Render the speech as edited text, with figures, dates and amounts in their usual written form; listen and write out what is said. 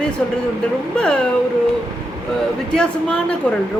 சொல்கிறது உண்டு. ரொம்ப ஒரு வித்தியாசமான குரல்.